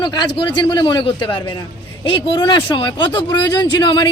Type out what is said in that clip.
কাজ করেছেন বলে মনে করতে পারবে না। এই করোনার সময় কত প্রয়োজন ছিল আমার।